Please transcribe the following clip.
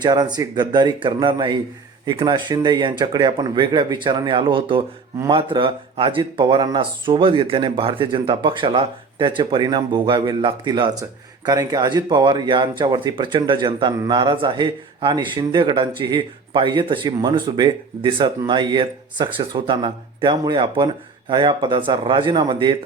विचारांशी गद्दारी करणार नाही. एकनाथ शिंदे यांच्याकडे आपण वेगळ्या विचाराने आलो होतो, मात्र अजित पवारांना सोबत घेतल्याने भारतीय जनता पक्षाला त्याचे परिणाम भोगावे लागतीलच, कारण की अजित पवार यांच्यावरती प्रचंड जनता नाराज आहे आणि शिंदे गटांचीही पाहिजे तशी मनसुबे दिसत नाही आहेत सक्सेस होताना. त्यामुळे आपण या पदाचा राजीनामा देत.